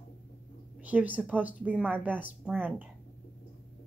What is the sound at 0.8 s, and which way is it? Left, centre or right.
Speech, centre.